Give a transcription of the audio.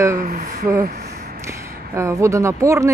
Водонапорный.